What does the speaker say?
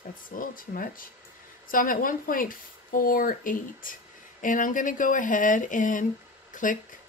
That's a little too much. So I'm at 1.48, and I'm going to go ahead and click.